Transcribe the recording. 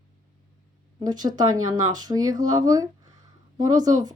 До читання нашої глави Морозов.